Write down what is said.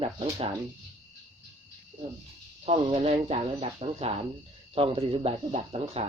ดับสังขาร ท่องอะไรต่างๆแล้วดับสังขารท่องปฏิบัติก็ดับสังขาร